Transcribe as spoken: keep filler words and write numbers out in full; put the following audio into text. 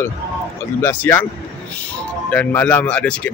Waktu sebelas siang dan malam ada sikit.